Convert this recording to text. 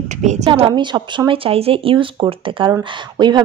পেয়েছি। আমি সবসময় চাই যে ইউজ করতে, কারণ ওইভাবে।